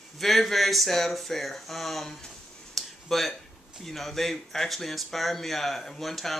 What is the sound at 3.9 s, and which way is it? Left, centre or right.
Speech, centre.